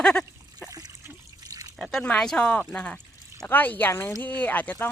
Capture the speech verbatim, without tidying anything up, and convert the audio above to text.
แต่ต้นไม้ชอบนะคะ แล้วก็อีกอย่างหนึ่งที่อาจจะต้อง